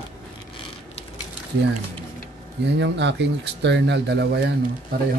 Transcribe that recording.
So, yan. Yan yung aking external. Dalawa yan, no? Pareho.